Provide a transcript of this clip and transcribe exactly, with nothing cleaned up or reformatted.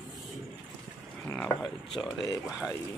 ভাঙা ভারী চরে ভাই।